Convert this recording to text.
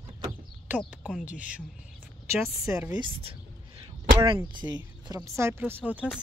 Top condition, just serviced, warranty from Cyprus Auto.